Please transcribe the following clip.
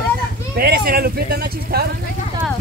Espérese, la Lupita no ha chistado.